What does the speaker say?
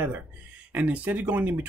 And instead of going in between